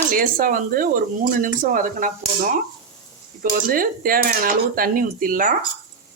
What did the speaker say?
லேசாக வந்து ஒரு 3 நிமிஷம் வதக்கினா போதும். இப்போ வந்து தேவையான அளவு தண்ணி ஊற்றிடலாம்.